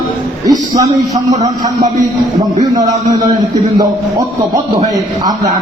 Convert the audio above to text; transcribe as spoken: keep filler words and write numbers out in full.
ইসলামী সংগঠন, সাংবাদিক এবং বিভিন্ন রাজনৈতিক দলের নেতৃবৃন্দ ঐক্যবদ্ধ হয়ে আমরা।